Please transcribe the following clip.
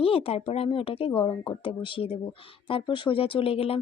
নিয়ে তারপর আমি ওটাকে গরম করতে বসিয়ে দেবো। তারপর সোজা চলে গেলাম।